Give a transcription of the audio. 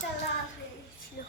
লাল হয়ে গেছিল।